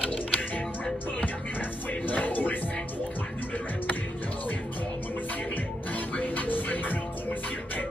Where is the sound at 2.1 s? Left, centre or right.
Left.